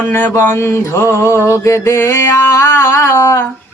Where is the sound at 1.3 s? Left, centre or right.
Right.